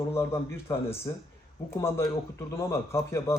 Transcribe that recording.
Sorulardan bir tanesi, bu kumandayı okutturdum ama kapıya.